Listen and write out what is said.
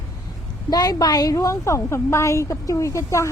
ได้ใบร่วงสองสามใบกระจุยกระจาย